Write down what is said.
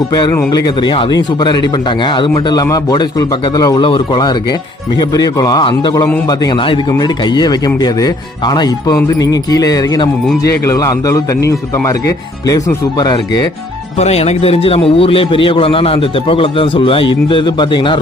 குப்பையா இருக்குன்னு உங்களுக்கே தெரியும். அதையும் சூப்பராக ரெடி பண்ணிட்டாங்க. அது மட்டும் இல்லாமல் போர்டே ஸ்கூல் பக்கத்தில் உள்ள ஒரு குளம் இருக்கு, மிகப்பெரிய குளம். அந்த குளமும் பார்த்தீங்கன்னா இதுக்கு முன்னாடி கையே வைக்க முடியாது. ஆனால் இப்போ வந்து நீங்கள் கீழே இறங்கி நம்ம மூஞ்சியே கழுவலாம். அந்த அளவுக்கு தண்ணியும் சுத்தமாக இருக்கு, பிளேஸும் சூப்பராக இருக்கு. அப்புறம் எனக்கு தெரிஞ்சு நம்ம ஊர்லேயே பெரிய குளம்னா நான் அந்த தெப்ப குளத்தை தான் சொல்லுவேன். இந்த இது பார்த்தீங்கன்னா